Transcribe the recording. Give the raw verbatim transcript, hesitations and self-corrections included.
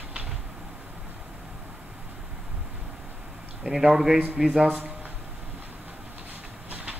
Any doubt guys, please ask.